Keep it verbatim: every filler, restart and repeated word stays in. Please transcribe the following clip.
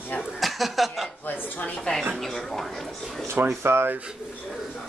Yep. Dad was twenty-five when you were born. twenty-five.